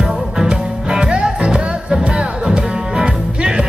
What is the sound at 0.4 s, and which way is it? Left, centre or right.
Music, centre.